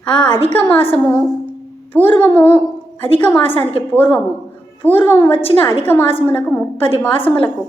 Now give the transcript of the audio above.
ఆ అధిక మాసము పూర్వము అధిక మాసానికి పూర్వము వచ్చిన అధిక మాసమునకు 30 మాసములకు.